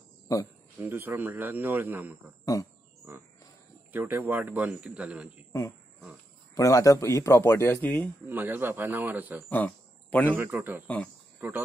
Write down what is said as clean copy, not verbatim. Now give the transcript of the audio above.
हय. आनी दुसरो म्हटल्यार नळ ना म्हाका. तेवटे वाट बंद जाली म्हाजी. पण आतां ही प्रॉपर्टी आसा ती म्हागेल्या बापा नांवार आसा. पण सगळें टोटल. टोटल.